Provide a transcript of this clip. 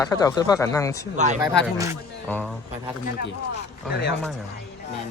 เขาเจ้าคือพากันนั่งชิล ไหว้พระทุ่มหนึ่ง อ๋อ ไหว้พระทุ่มหนึ่งกี่ เอาให้เข้ามาอย่าง แมน